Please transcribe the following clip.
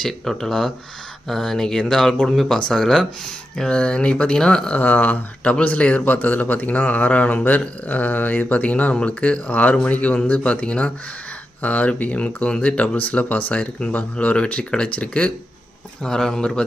டோட்டலாக இன்றைக்கி எந்த ஆல் போர்டுமே பாஸ் ஆகலை. இன்றைக்கி பார்த்தீங்கன்னா டபுள்ஸில் எதிர்பார்த்ததில் பார்த்தீங்கன்னா 6ஆம் நம்பர். இது பார்த்தீங்கன்னா நம்மளுக்கு 6 மணிக்கு வந்து பார்த்தீங்கன்னா 6 பிஎம்முக்கு வந்து டபுள்ஸில் பாஸ் ஆகிருக்குன்னு நல்ல ஒரு வெற்றி கிடச்சிருக்கு. 6ஆம் நம்பர்.